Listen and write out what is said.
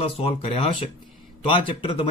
Solve કર્યા હશે તો આ ચેપ્ટર તમારી.